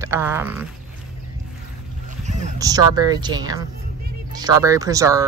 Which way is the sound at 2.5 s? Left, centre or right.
Centre.